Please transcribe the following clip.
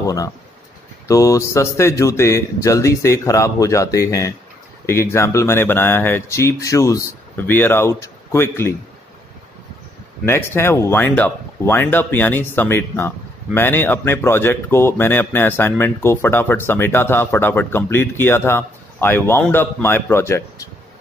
होना। तो सस्ते जूते जल्दी से खराब हो जाते हैं। एक एग्जाम्पल मैंने बनाया है, cheap shoes wear out quickly. Next है wind up. Wind up यानी समेटना। मैंने अपने प्रोजेक्ट को, मैंने अपने असाइनमेंट को फटाफट समेटा था, फटाफट कंप्लीट किया था। I wound up my project.